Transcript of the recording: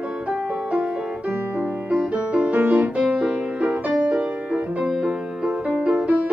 (no speech)